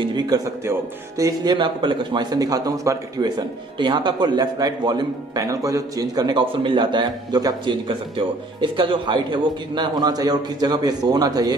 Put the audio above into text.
भी कर सकते हो। तो इसलिए मैं आपको पहले कस्टमाइजेशन दिखाता हूँ, उसके बाद एक्टिवेशन। तो यहाँ पे आपको left right volume panel को जो चेंज करने का ऑप्शन मिल जाता है, जो कि आप चेंज कर सकते हो। इसका जो हाइट है वो कितना होना चाहिए और किस जगह पे शो होना चाहिए।